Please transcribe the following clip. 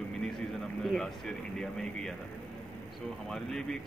Mini season हमने last year India में ही किया था, सो हमारे लिए भी एक।